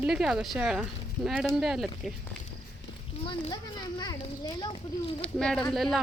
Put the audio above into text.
की अगं शाळा, मॅडम बी आल्यात की. म्हणलं का नाही मॅडम लय लवकर येऊन बसले. मॅडम लय लांब.